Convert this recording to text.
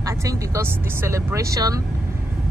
I think because the celebration.